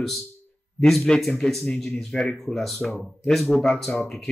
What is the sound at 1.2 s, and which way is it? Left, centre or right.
Speech, centre.